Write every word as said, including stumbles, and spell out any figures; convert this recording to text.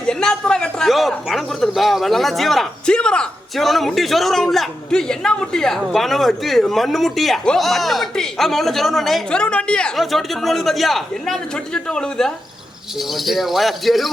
என்னத்தர வெட்டுறா? யோ, பணம் கொடுத்தது நல்லா சீவரம். சீவரம். சீவரம்னா முட்டி சொருவுறான் உள்ள. டேய், என்ன முட்டியா? பணம் வச்சு மண்ணு முட்டியா. ஓ, மண்ணு முட்டி. ஆமா, உள்ள சொருவனே. சொருவு நோண்டியா? சொட்டு சொட்டு நோழுது பாத்தியா? என்ன அந்த சொட்டு சொட்டு ஒழுகுதா? ஓயா தெரு.